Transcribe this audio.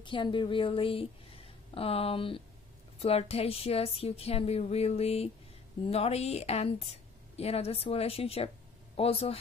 Can be really flirtatious, you can be really naughty, and you know, this relationship also